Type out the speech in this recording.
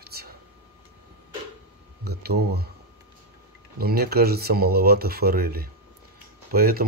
Готово. Но мне кажется, маловато форели. Поэтому